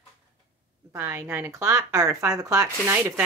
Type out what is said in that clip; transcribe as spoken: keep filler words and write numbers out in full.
by nine o'clock or five o'clock tonight if that.